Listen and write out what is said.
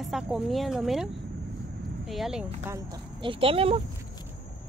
Está comiendo, miren. A ella le encanta. ¿El qué, mi amor?